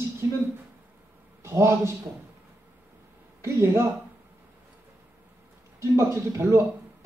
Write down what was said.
시키면 더 하고 싶어. 그 얘가 뜀박질도 별로.